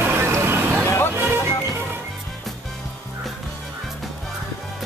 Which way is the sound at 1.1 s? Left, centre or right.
Right.